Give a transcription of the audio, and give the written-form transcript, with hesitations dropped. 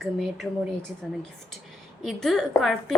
Matrimony ചേച്ചി തന്ന gift. ഇത് കുഴപ്പമില്ല.